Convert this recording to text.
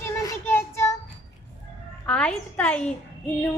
ಶ್ರೀಮಂತಿಕೆ ಹೆಚ್ಚು. ಆಯ್ತು ತಾಯಿ, ಇನ್ನು.